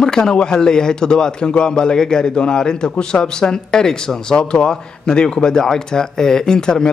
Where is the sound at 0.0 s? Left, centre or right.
Centre.